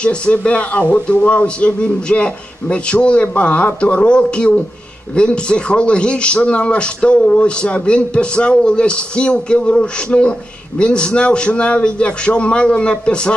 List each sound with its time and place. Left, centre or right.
0.0 s a man's voice: centre